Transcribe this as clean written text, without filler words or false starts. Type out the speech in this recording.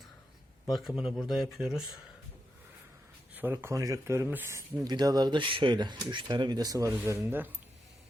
Bakımını burada yapıyoruz. Sonra konjektörümüz vidaları da şöyle. 3 tane vidası var üzerinde.